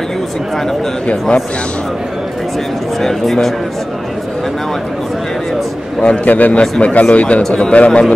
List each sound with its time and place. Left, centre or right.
3.0 s a man's voice: centre
6.0 s a man's voice: left